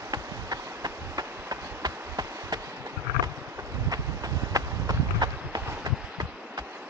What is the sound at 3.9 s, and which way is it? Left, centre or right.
Run, right.